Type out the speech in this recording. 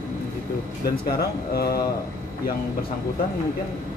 Gitu. Dan sekarang yang bersangkutan mungkin.